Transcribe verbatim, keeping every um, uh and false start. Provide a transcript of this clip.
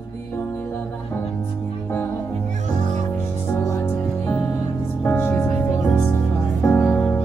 The only love I haven't screwed up. She's so hard to please, but she's a forest fire.